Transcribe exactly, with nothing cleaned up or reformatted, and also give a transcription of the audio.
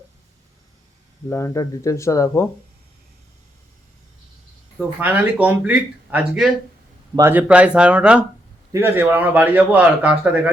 লাইনটার ডিটেলসটা দেখো। তো ফাইনালি কমপ্লিট। আজকে বাজে প্রায় সাড়ে নটা, ঠিক আছে? এবার আমরা বাড়ি যাবো আর কাজটা দেখা।